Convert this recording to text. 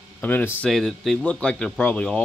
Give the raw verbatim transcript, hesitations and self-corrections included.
I'm gonna say that they look like they're probably all.